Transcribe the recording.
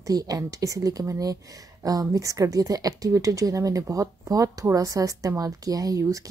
The end, इसीलिए कि मैंने मिक्स कर दिया था। एक्टिवेटर जो है ना मैंने बहुत बहुत थोड़ा सा इस्तेमाल किया है, यूज़।